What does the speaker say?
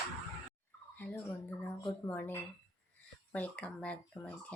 Hello বন্ধুরা, good morning, welcome back to my.